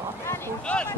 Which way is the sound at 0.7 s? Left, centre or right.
Centre.